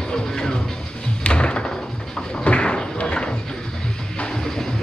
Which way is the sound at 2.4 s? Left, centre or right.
Left.